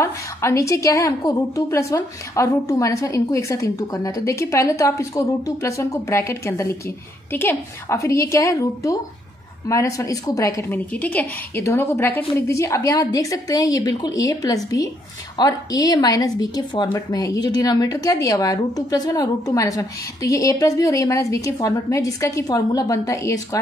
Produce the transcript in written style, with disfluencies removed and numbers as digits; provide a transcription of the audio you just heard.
और नीचे क्या है, हमको √2 प्लस 1 और √2 माइनस 1 इनको एक साथ इंटू करना है। तो देखिए पहले तो आप इसको √2 प्लस 1 को ब्रैकेट के अंदर लिखिए, ठीक है, और फिर ये क्या है √2 माइनस 1 इसको ब्रैकेट में लिखिए, ठीक है, ये दोनों को ब्रैकेट में लिख दीजिए। अब यहाँ देख सकते हैं ये बिल्कुल a plus B और a minus B के फॉर्मेट में है। ये जो डिनोमिनेटर क्या दिया हुआ है √2 प्लस 1 और √2 माइनस 1, तो ये a plus B और a minus B के फॉर्मेट में है, जिसका कि फॉर्मूला बनता है a square।